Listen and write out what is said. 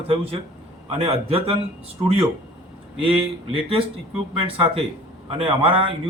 થયું છે અને અદ્યતન સ્ટુડિયો એ લેટેસ્ટ ઇક્વિપમેન્ટ સાથે અને અમારા.